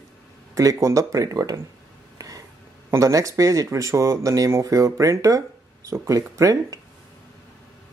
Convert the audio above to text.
Click on the print button. On the next page, it will show the name of your printer. So click print.